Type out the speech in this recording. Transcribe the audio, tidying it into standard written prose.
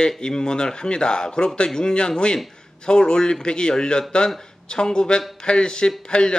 입문을 합니다. 그로부터 6년 후인 서울올림픽이 열렸던 1988년.